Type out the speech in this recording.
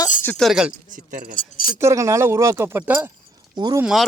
சித்தர்கள். சித்தர்களால் உருவாக்கப்பட்ட உருமாற.